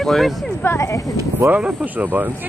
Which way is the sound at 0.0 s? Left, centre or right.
Centre.